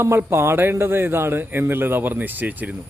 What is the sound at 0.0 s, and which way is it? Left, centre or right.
A man's voice, right.